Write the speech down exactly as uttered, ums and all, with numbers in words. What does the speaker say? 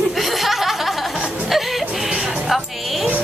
Okay.